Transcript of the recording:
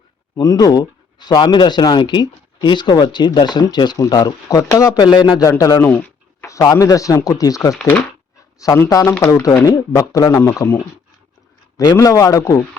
ముందు స్వామి దర్శనానికి తీసుకువచ్చి దర్శనం చేసుకుంటారు. కొత్తగా పెళ్ళైన జంటలను స్వామి దర్శనంకు తీసుకొస్తే సంతానం కలుగుతుందని భక్తుల నమ్మకము. వేములవాడకు.